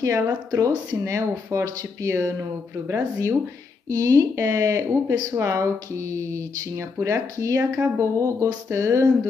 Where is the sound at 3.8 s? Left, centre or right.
Right.